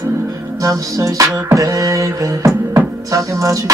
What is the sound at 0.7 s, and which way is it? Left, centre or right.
Beatboxing, right.